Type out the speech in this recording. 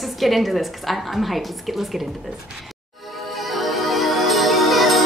Just get into this because I'm hyped. Let's get into this.